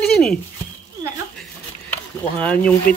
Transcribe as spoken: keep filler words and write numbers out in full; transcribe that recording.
Di sini. Enggak, no. Wah, nyungpit.